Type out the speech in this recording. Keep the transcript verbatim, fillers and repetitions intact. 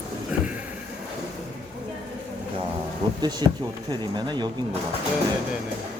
자, 롯데시티 호텔이면은 여긴 것 같아요. 네네네네.